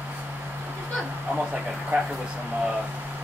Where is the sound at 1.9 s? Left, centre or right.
Right.